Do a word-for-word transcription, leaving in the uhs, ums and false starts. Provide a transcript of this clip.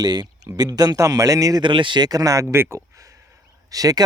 ಬಿದ್ದಂಥ ಮಳೆ ನೀರು ಇದರಲ್ಲಿ ಶೇಖರಣೆ ಆಗಬೇಕು. ಶೇಖರಣೆ.